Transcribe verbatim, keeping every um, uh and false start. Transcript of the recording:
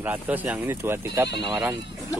Ratus, yang ini dua puluh tiga, penawaran.